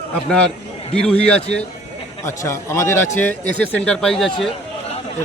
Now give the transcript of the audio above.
আপনার ডিরুহি আছে, আচ্ছা আমাদের আছে SS enterprise আছে।